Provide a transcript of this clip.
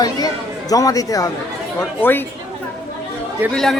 জমা দিতে হবে। ওই টেবিলে আমি।